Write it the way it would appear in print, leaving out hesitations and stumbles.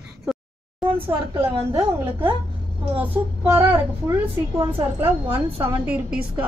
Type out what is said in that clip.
So sequence ஒர்க்கில் வந்து உங்களுக்கு சூப்பராக இருக்குது. ஃபுல் சீக்வன்ஸ் ஒர்க்கில் 170 ருபீஸ்க்கு.